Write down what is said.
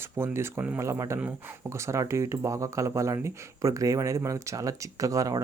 Spoon తీసుకొని మళ్ళీ mutton ఒకసారి అటు ఇటు బాగా కలపాలండి. ఇప్పుడు గ్రేవీ అనేది మనకు చాలా చిక్కగా రావడం.